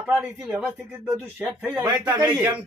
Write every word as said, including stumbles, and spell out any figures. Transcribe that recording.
આપણા રીતે વ્યવસ્થિત રીતે બધું સેટ થઈ જાય. ભાઈ, તમે જેમ.